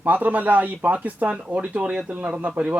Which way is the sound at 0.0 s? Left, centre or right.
Right.